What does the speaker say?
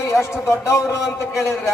ಎಷ್ಟು ದೊಡ್ಡವರು ಅಂತ ಕೇಳಿದ್ರೆ.